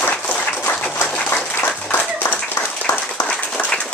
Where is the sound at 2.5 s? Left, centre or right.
Left.